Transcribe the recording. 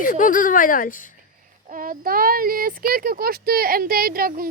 Ну, то давай далі. Далі, скільки коштує MD Dragon?